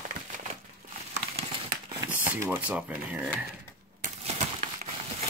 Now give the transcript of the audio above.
Let's see what's up in here.